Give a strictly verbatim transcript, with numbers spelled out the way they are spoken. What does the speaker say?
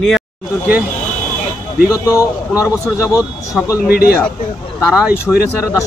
নিয়ে বিগত পনেরো বছর যাবৎ সকল মিডিয়া তারা এই স্বৈরাচারের।